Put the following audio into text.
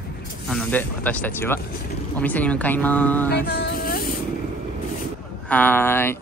なので私たちはお店に向かいます。はーい。